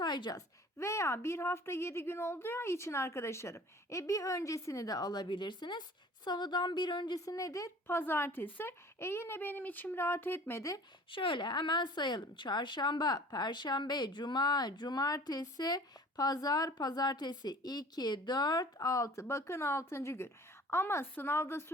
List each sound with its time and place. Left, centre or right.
0.0 s speech: left
0.3 s a woman's voice: left
7.3 s a woman's voice: left
7.9 s a woman's voice: left
11.1 s a woman's voice: left